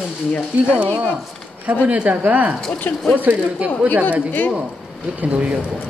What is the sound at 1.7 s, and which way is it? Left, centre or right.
Speech, right.